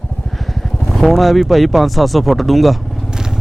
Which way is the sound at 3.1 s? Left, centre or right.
Centre.